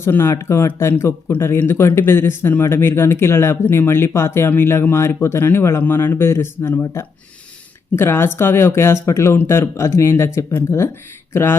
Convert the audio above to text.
నాటకం ఆడటానికి ఒప్పుకుంటారు. ఎందుకంటే బెదిరిస్తుంది అనమాట, మీరు కనుక ఇలా లేకపోతే నేను మళ్ళీ పాత యామిలాగా మారిపోతానని వాళ్ళ అమ్మ నాన్న బెదిరిస్తుంది అనమాట. ఇంకా రాజ్ కావ్య ఒకే హాస్పిటల్లో ఉంటారు, అది నేను ఇందాక చెప్పాను కదా. ఇంకా రాజ్